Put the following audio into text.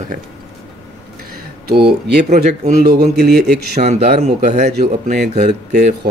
है। तो ये प्रोजेक्ट उन लोगों के लिए एक शानदार मौका है जो अपने घर के।